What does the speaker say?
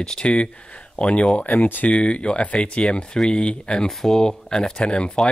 H2 on your M2, your F80 M3, M4 and F10 M5.